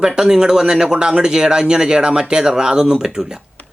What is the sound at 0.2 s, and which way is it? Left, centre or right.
Speech, centre.